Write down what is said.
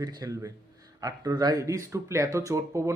খেলবে। আর Reece Topley এত চোট প্রবণ।